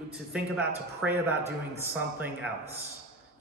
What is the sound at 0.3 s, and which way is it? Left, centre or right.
A man's voice, centre.